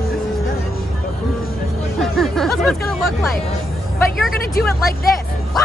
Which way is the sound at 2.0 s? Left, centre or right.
Centre.